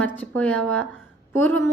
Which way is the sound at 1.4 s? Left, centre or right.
Right.